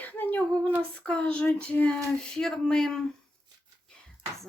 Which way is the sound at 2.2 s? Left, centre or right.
Centre.